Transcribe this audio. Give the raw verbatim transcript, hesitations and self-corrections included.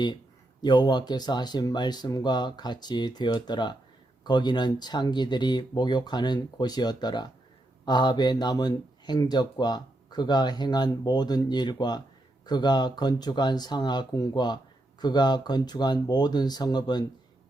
여호와께서 하신 말씀과 같이 되었더라. 거기는 창기들이 목욕하는 곳이었더라. 아합의 남은 행적과 그가 행한 모든 일과 그가 건축한 상하궁과 그가 건축한 모든 성읍은